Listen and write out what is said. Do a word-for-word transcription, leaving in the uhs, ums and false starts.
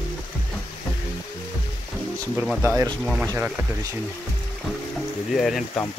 Sumber mata air semua masyarakat dari sini. Jadi airnya ditampung.